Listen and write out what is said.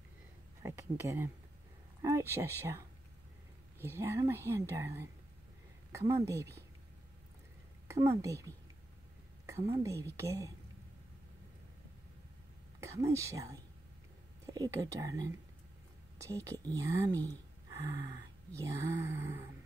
If I can get him. All right, Xiao Xiao. Eat it out of my hand, darling. Come on, baby. Come on, baby. Come on, baby, get it. Come on, Shelly. There you go, darling. Take it. Yummy. Ah, yum.